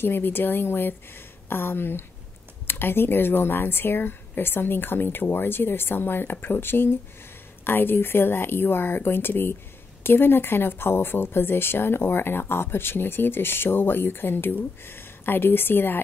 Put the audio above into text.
You may be dealing with, I think there's romance here. There's something coming towards you. There's someone approaching. I do feel that you are going to be given a kind of powerful position or an opportunity to show what you can do. I do see that.